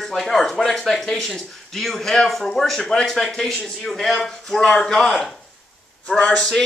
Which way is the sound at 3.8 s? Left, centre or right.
Centre.